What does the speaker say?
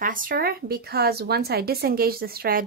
faster because once I disengage the thread,